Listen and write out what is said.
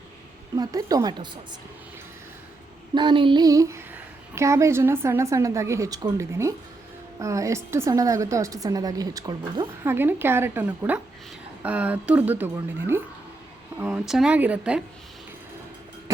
ಮತ್ತು tomato sauce. ನಾನಿಲ್ಲಿ ಕ್ಯಾಬೇಜನ್ನು ಸಣ್ಣ ಸಣ್ಣದಾಗಿ ಹೆಚ್ಕೊಂಡಿದ್ದೀನಿ. ಎಷ್ಟು ಸಣ್ಣದಾಗುತ್ತೋ ಅಷ್ಟು ಸಣ್ಣದಾಗಿ ಹೆಚ್ಕೊಳ್ಬೋದು. ಹಾಗೆಯೇ ಕ್ಯಾರೆಟನ್ನು ಕೂಡ ತುರಿದು ತೊಗೊಂಡಿದ್ದೀನಿ. ಚೆನ್ನಾಗಿರುತ್ತೆ.